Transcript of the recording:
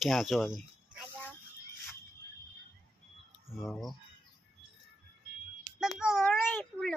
ક્યાં છો? હા.